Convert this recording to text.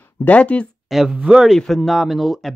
That is a very phenomenal.